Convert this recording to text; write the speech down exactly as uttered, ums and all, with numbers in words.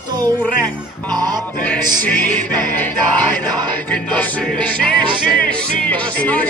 Un re. A te sì, beh, dai, dai, che da sì, sì, sì, sì, sì.